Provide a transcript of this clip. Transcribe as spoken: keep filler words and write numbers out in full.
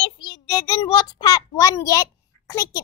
If you didn't watch part one yet, click it.